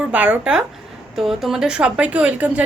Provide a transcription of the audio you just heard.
12টা। তো তোমাদের সবাইকে welcome.